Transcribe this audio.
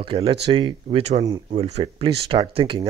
Okay, let's see which one will fit. Please start thinking.